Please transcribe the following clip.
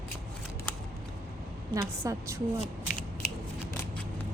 นักษัตรชวด